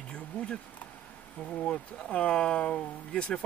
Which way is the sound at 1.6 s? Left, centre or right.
Left.